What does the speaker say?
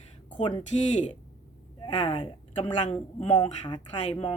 คนที่ กำลังมองหาใครมอง